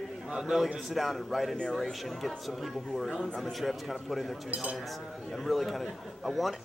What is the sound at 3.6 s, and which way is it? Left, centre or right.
A man's voice, centre.